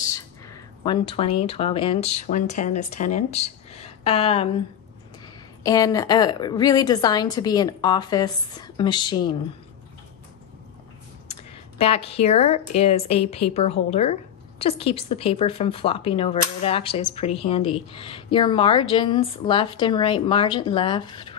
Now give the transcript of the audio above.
120, 12 inch, 110 is 10 inch. And really designed to be an office machine. Back here is a paper holder. Just keeps the paper from flopping over. It actually is pretty handy. Your margins, left and right margin, left,